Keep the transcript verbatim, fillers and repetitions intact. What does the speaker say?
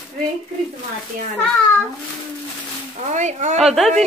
Renk krizi vardı yani. Ay ay O da ay.